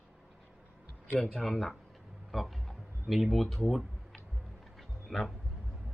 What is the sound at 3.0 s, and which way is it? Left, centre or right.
Speech, centre.